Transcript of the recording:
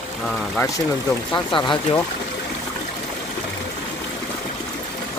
날씨는 좀 쌀쌀하죠.